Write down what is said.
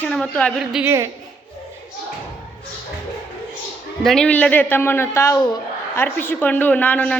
ಮತ್ತು ಅಭಿವೃದ್ಧಿಗೆ ದಣಿವಿಲ್ಲದೆ ತಮ್ಮನ್ನು ತಾವು ಅರ್ಪಿಸಿಕೊಂಡು ನಾನು.